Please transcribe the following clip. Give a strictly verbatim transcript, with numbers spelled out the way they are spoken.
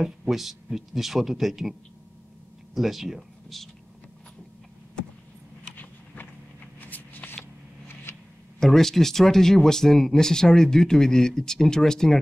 With this photo taken last year. A rescue strategy was then necessary due to the, its interesting.